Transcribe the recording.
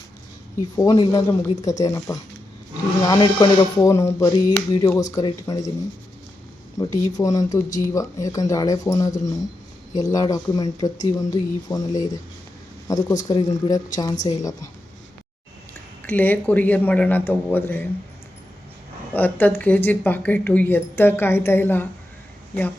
ಈ ಫೋನ್ ಇಲ್ಲಾಂದರೆ ಮುಗೀತು ಕತೆ ಏನಪ್ಪ. ಈಗ ನಾನು ಇಟ್ಕೊಂಡಿರೋ ಫೋನು ಬರೀ ವೀಡಿಯೋಗೋಸ್ಕರ ಇಟ್ಕೊಂಡಿದ್ದೀನಿ. ಬಟ್ ಈ ಫೋನಂತೂ ಜೀವ. ಯಾಕಂದರೆ ಹಳೆ ಫೋನ್ ಆದ್ರೂ ಎಲ್ಲ ಡಾಕ್ಯುಮೆಂಟ್ ಪ್ರತಿಯೊಂದು ಈ ಫೋನಲ್ಲೇ ಇದೆ. ಅದಕ್ಕೋಸ್ಕರ ಇದನ್ನು ಬಿಡೋಕ್ಕೆ ಚಾನ್ಸೇ ಇಲ್ಲಪ್ಪ. ಕ್ಲೇ ಕೊರಿಯರ್ ಮಾಡೋಣ ಅಂತ ಹೋದರೆ 10-10 ಕೆಜಿ ಪ್ಯಾಕೆಟು ಎತ್ತಕ್ಕಾಯ್ತಾಯಿಲ್ಲ. ಯಪ್ಪ.